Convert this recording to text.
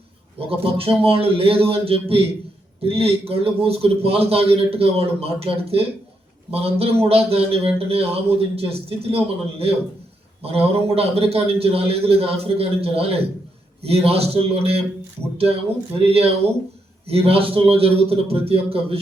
ఒక పక్షం వాళ్ళు లేదు అని చెప్పి పిల్లి కళ్ళు మూసుకుని పాలు తాగినట్టుగా వాళ్ళు మాట్లాడితే మనందరం కూడా దాన్ని వెంటనే ఆమోదించే స్థితిలో మనం లేవు. మనం ఎవరం కూడా అమెరికా నుంచి రాలేదు, లేదా ఆఫ్రికా నుంచి రాలేదు. ఈ రాష్ట్రంలోనే పుట్టాము, పెరిగాము. ఈ రాష్ట్రంలో జరుగుతున్న ప్రతి ఒక్క విషయం.